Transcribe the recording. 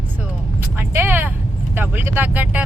So అంటే డబ్బులకి తగ్గట్టే.